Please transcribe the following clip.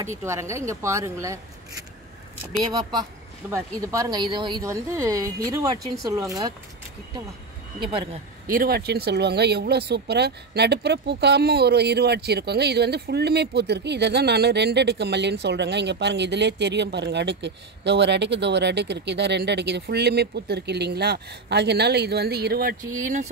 காட்டிட்டு வரேங்க. இங்கே பாருங்களேன், அப்படியே வாப்பா. இது பாருங்க, இது வந்து இருவாட்சின்னு சொல்லுவாங்க. கிட்ட வா, இங்கே பாருங்க, இருவாட்சின்னு சொல்லுவாங்க. எவ்வளோ சூப்பராக நடுப்புற பூக்காமல் ஒரு இருவாட்சி இருக்குங்க. இது வந்து ஃபுல்லுமே பூத்துருக்கு. இதை தான் நான் ரெண்டு அடுக்கு மல்லின்னு சொல்கிறேங்க. இங்கே பாருங்கள், இதுலேயே தெரியும் பாருங்கள், அடுக்கு இதோ ஒரு அடுக்கு, இதோ ஒரு அடுக்கு இருக்குது. இதான் ரெண்டு அடுக்கு. இது ஃபுல்லுமே பூத்துருக்கு இல்லைங்களா? ஆகையினால இது வந்து இருவாட்சின்னு.